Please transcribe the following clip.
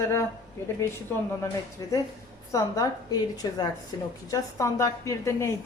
Göre 510 nanometrede standart eğri çözeltisini okuyacağız. Standart 1'de neydi?